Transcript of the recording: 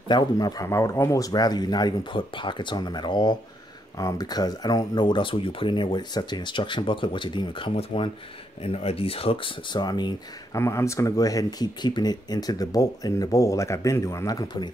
That would be my problem. I would almost rather you not even put pockets on them at all, because I don't know what else would you put in there with such an instruction booklet, which it didn't even come with one, and are these hooks. So I mean, I'm just gonna go ahead and keep keeping it into the bowl, in the bowl like I've been doing. I'm not gonna put any.